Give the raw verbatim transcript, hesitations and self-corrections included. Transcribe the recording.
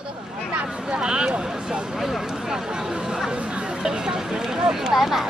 大只的还没有，小只的有。白买。